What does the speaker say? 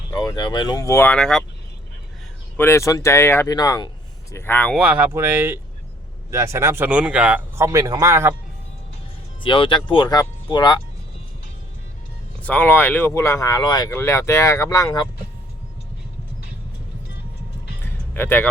เราจะไปล้มวัวนะครับ ผู้ใดสนใจครับพี่น้องสิหาวัวครับ ผู้ใด อยากสนับสนุนก็คอมเมนต์เข้ามาครับ เสียวจักพูดครับผู้ละ200หรือว่าผู้ละ500ก็แล้วแต่กำลังครับ แล้วแต่กำ